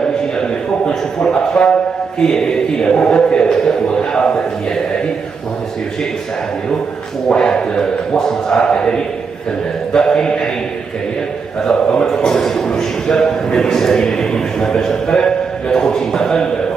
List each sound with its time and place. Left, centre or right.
0.0 s a sound: centre
7.2 s a man's voice: centre
11.6 s a man's voice: centre